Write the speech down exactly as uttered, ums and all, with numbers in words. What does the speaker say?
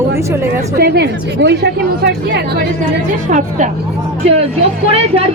বৌদি চলে গেছে। সেভেন। বৈশাখী মুখার্জি একবারে তুলেছে সাতটা। যোগ করে যার।